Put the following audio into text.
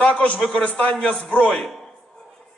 Також використання зброї.